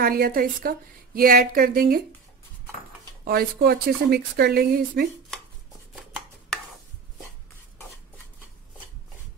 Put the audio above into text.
लिया था इसका, ये ऐड कर देंगे और इसको अच्छे से मिक्स कर लेंगे इसमें।